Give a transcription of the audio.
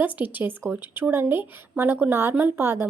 Stitch చేసుకోవచ్చు. చూడండి, మనకు నార్మల్ పాదం.